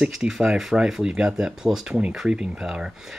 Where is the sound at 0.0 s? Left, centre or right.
Centre.